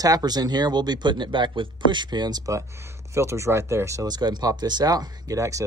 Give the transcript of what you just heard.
Tappers in here. We'll be putting it back with push pins, but the filter's right there. So let's go ahead and pop this out, get access.